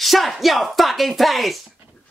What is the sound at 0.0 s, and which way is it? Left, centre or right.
Speech, centre.